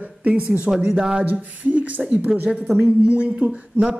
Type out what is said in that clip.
tem sensualidade, fixa e projeta também muito na